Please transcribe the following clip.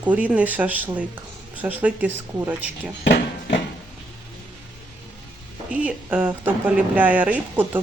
Куриний шашлик. Шашлик із курочки. І хто полюбляє рибку, то